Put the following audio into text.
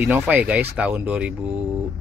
Innova ya guys, tahun 2000.